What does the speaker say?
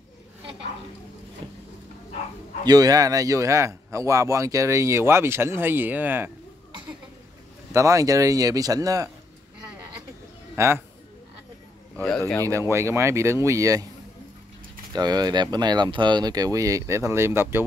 Vui ha, này vui ha. Hôm qua bộ ăn cherry nhiều quá bị xỉn hay gì á. Người ta nói ăn cherry nhiều bị xỉn đó. Hả? Rồi tự nhiên đang quay cái máy bị đứng quý vị ơi. Trời ơi, đẹp, bữa nay làm thơ nữa kìa quý vị. Để Thanh Liêm đọc cho.